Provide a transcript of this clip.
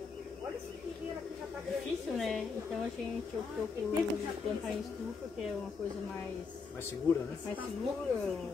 Difícil, né? Então a gente optou por plantar em estufa, que é uma coisa mais segura, né? Mais segura.